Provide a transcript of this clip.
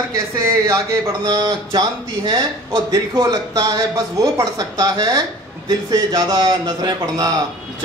कैसे आगे बढ़ना जानती हैं, और दिल को लगता है बस वो पढ़ सकता है, दिल से ज़्यादा नज़रें पढ़ना।